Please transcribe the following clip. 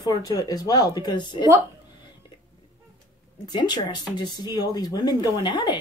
Forward to it as well because it's interesting to see all these women going at it.